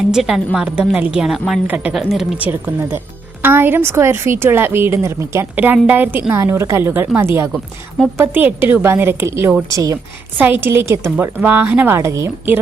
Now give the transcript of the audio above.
5 ton മർദ്ദം നൽകിയാണ് മൺകട്ടകൾ നിർമ്മിച്ചെടുക്കുന്നത്. 1000 square ഫീറ്റുള്ള വീട് നിർമ്മിക്കാൻ 2400 കല്ലുകൾ മതിയാകും. 38 രൂപ നിരക്കിൽ ലോഡ് ചെയ്യും. സൈറ്റിലേക്ക് എത്തുമ്പോൾ വാഹന വാടകയും.